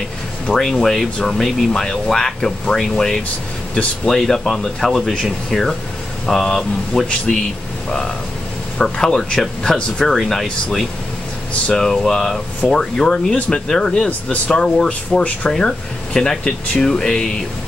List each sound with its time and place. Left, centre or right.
0.5 s speech: centre
8.8 s speech: centre
10.0 s speech: centre
14.9 s speech: left
15.6 s speech: centre